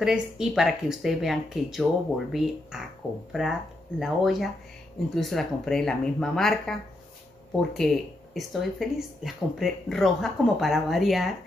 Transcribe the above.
3, y para que ustedes vean que yo volví a comprar la olla, incluso la compré de la misma marca porque estoy feliz. La compré roja como para variar.